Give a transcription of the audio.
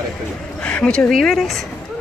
Muchos víveres.